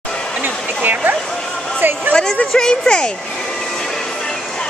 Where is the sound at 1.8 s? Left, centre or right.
Right.